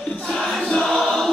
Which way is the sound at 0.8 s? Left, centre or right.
Centre.